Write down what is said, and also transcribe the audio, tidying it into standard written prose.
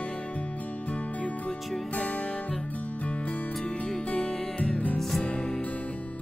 You put your hand up to your ear and say,